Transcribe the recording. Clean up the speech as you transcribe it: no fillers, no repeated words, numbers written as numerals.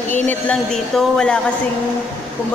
Init lang dito, wala kasing.